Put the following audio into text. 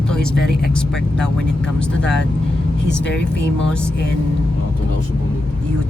Is very expert daw when it comes to that. He's very famous in Ito na usubong dito. YouTube.